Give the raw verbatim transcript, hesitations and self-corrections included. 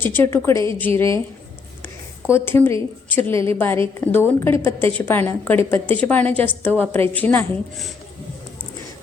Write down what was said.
चे तुकडे, जिरे, कोथिंबीर चिरलेली बारीक, दोन कढीपत्त्याची पानं. कढीपत्त्याची पानं जास्त वापरायची नाही.